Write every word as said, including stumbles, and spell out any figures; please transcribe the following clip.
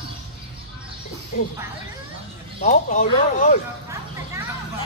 Tốt rồi vô rồi.